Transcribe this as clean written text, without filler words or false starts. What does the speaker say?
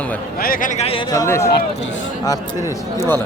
ভাই 40, 38, কি বলেন?